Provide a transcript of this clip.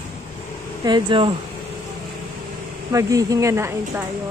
Medyo maghihinganain tayo.